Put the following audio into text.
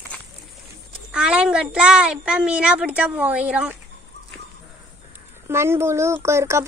ஆலங்கட்டில் இப்போ மீனாக பிடிச்சா போயிடும். மண்புழு கொறுக்க.